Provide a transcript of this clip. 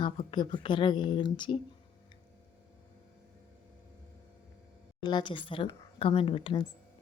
ఆ పక్క ఈ పక్క ఎర్రగా వేయించి ఎలా చేస్తారు కామెంట్ పెట్టండి.